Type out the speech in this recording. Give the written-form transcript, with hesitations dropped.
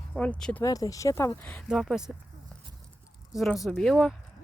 Он четвертий, ще там два песика. Зрозуміло.